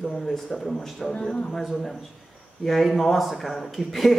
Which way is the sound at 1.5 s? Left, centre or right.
Centre.